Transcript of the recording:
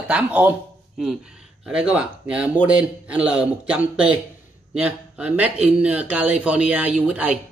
8 ohm. Ở đây các bạn, model L100T nha, made in California USA.